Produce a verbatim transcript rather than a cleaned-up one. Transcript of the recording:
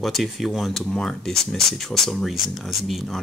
What if you want to mark this message for some reason as being